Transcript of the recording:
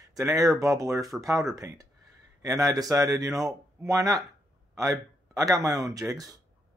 It's an air bubbler for powder paint. And I decided, you know, why not? I got my own jigs.